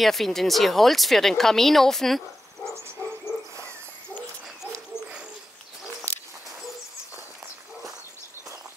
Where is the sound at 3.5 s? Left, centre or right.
Right.